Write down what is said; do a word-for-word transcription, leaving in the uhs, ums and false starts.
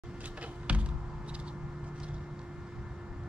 (no speech)